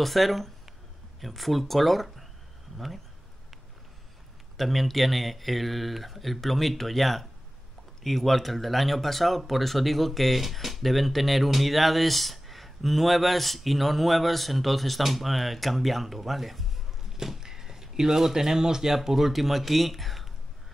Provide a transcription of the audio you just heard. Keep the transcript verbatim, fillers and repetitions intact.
Cero en full color, ¿vale? También tiene el, el plomito ya igual que el del año pasado, por eso digo que deben tener unidades nuevas y no nuevas, entonces están eh, cambiando, ¿vale? Y luego tenemos ya por último aquí.